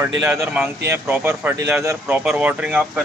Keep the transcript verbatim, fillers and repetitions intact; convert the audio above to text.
Fertiliser मांगती हैं, proper fertiliser, proper watering आप करें।